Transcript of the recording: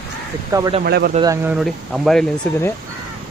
ಸಿಕ್ಕಾಪಟ್ಟೆ ಮಳೆ ಬರ್ತದೆ, ಹಂಗಾಗಿ ನೋಡಿ ಅಂಬಾರಿಲಿ ನಿಲ್ಸಿದ್ದೀನಿ.